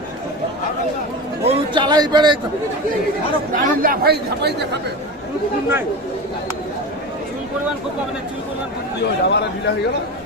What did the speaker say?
গরু চালাই বেড়ে গাড়ি লাফাই ঝাপাই দেখাবে। চুল পরিমাণ খুব পাবেন, চুল পরিমাণ খুব। আবার ঢিলা হয়ে গেল।